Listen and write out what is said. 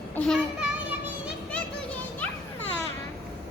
Sandalye birlikte duyayım mı?